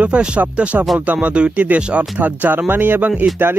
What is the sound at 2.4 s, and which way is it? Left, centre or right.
Speech, right.